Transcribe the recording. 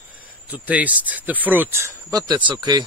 to taste the fruit, but that's okay.